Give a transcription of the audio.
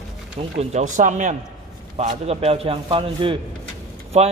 从滚轴上面把这个标枪放进去，放。